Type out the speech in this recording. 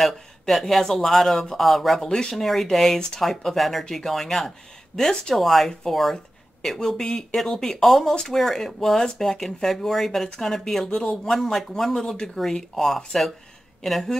So that has a lot of Revolutionary Days type of energy going on. This July 4th, it'll be almost where it was back in February, but it's going to be a little one little degree off. So, you know, who